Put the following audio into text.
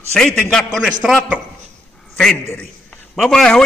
72 Strato, Fenderi. Mä vaihoin.